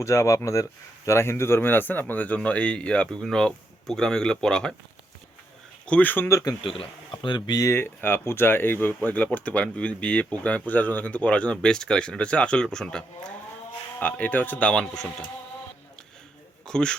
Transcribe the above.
পূজা বা আপনাদের যারা হিন্দু ধর্মের আছেন আপনাদের জন্য এই বিভিন্ন প্রোগ্রাম এগুলো পড়া হয়। খুবই সুন্দর কিন্তু এগুলো। আপনাদের বিয়ে, পূজা এগুলো পড়তে পারেন। বিয়ে প্রোগ্রামে পূজার জন্য কিন্তু পড়ার জন্য বেস্ট কালেকশন। এটা হচ্ছে আঁচলের পোষণটা, আর এটা হচ্ছে দামান পোষণটা। খুবই।